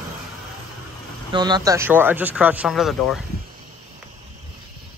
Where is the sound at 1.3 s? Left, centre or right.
Centre.